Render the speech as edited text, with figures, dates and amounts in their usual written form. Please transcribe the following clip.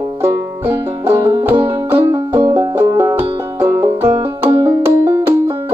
(no speech)